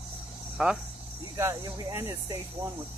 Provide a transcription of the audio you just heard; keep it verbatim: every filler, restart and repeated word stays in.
Huh? You got, we ended stage one with.